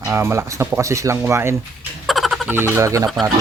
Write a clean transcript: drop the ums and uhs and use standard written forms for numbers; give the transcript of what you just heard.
Malakas na po kasi silang kumain. Ilagay na po natin.